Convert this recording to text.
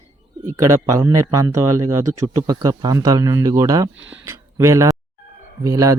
ఇక్కడ పలమనేరు ప్రాంతం వాళ్ళే కాదు, చుట్టుపక్కల ప్రాంతాల నుండి కూడా వేలాది.